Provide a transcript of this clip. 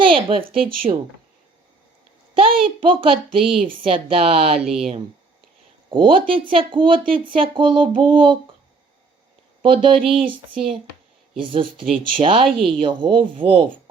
Тебе втечу. Та й покотився далі. Котиться, котиться колобок по доріжці і зустрічає його вовк.